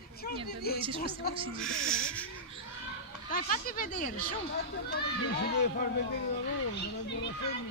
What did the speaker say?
Niente, noi ci spostiamo a sinistra. Dai, fatti vedere, su. Non si deve far vedere da loro, non la femmina.